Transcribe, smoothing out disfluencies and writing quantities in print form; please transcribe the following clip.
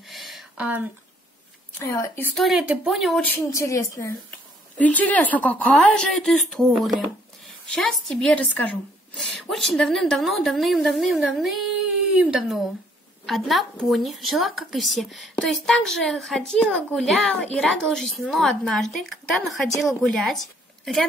История этой пони очень интересная. Интересно, какая же это история? Сейчас тебе расскажу. Очень давным-давно, давным-давным-давным-давно одна пони жила, как и все. То есть также ходила, гуляла и радовалась жизни. Но однажды, когда она ходила гулять, рядом